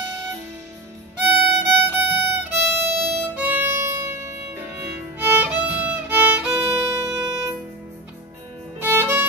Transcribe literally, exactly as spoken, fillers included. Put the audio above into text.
(no speech)